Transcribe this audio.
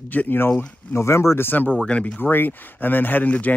You know, November, December, we're going to be great. And then head into January.